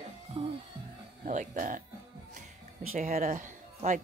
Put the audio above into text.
Oh, I like that. Wish I had a flag.